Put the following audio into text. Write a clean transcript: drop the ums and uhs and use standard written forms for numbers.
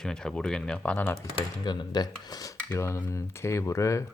잘 모르겠네요. 바나나 비슷하게 생겼는데 이런 케이블을.